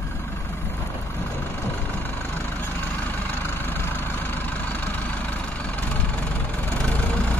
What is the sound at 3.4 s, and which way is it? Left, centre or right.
Vehicle, left.